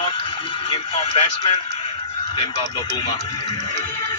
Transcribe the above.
In-form batsman. Temba Bavuma.